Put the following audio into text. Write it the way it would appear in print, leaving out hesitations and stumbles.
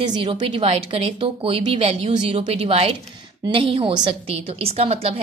0 पे डिवाइड करें तो कोई भी वैल्यू 0 पे डिवाइड नहीं हो सकती। तो इसका मतलब है।